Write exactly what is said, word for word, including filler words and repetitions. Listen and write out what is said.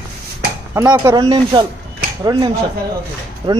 అన్న ఒక రెండు నిమిషాలు, రెండు నిమిషాలు, రెండు.